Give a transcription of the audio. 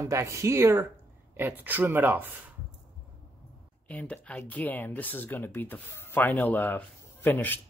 Come back here and trim it off. And again, this is going to be the final finished